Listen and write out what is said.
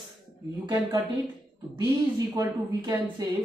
You can cut it. So B is equal to, we can say